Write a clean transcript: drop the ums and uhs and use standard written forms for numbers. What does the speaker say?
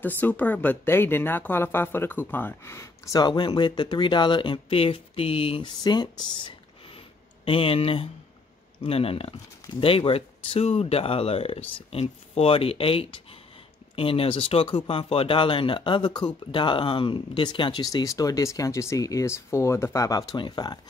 The super, but they did not qualify for the coupon. So I went with the $3.50 and no. They were $2.48, and there's a store coupon for $1, and the other store discount you see is for the 5 off 25.